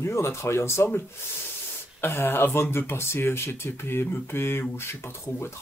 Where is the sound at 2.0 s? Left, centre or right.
Left.